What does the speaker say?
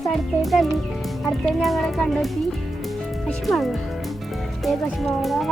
അടുത്ത ഞങ്ങളെ കണ്ടെത്തി കശുമാങ്ങ. കശുമാങ്ങ.